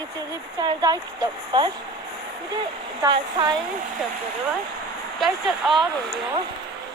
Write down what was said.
Getirdiği bir tane daha kitap var. Bir de dershanenin kitapları var. Gerçekten ağır oluyor.